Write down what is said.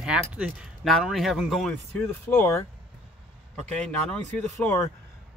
Have to not only have them going through the floor, okay, not only through the floor,